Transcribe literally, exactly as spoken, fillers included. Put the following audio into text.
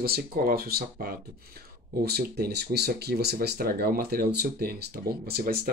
Você colar o seu sapato ou o seu tênis com isso aqui, você vai estragar o material do seu tênis, tá bom? Você vai estragar.